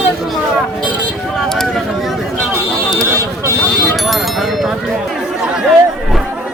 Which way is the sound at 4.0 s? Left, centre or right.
Centre.